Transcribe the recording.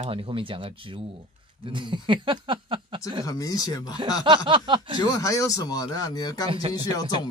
还好你后面讲个植物，对不对？这个很明显吧？请问还有什么？那你的钢筋需要重。